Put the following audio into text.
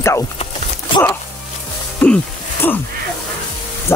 Ikaw.